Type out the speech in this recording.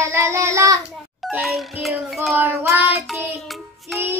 La la la. Thank you for watching. See.